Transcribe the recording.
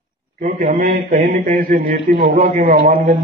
क्योंकि हमें कहीं न कहीं से नियति में होगा कि हमें अमानगंज।